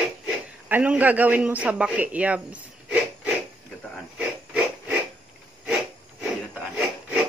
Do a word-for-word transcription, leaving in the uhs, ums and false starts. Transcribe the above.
Anong gagawin mo sa baki, Yabs? Gataan. Ginataan.